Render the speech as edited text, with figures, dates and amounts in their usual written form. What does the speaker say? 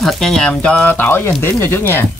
Thịt nha nhà mình cho tỏi với hành tím vô trước nha.